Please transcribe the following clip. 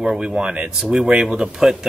Where we wanted. So we were able to put the